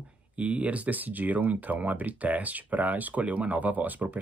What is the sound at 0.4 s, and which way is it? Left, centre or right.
Speech, right.